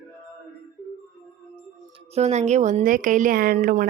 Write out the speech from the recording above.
So ನನಗೆ ಒಂದೇ ಕೈಲಿ ಹ್ಯಾಂಡ್ಲು.